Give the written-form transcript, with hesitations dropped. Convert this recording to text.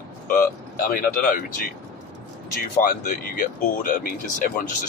But I mean, I don't know. Do you find that you get bored? I mean, because everyone just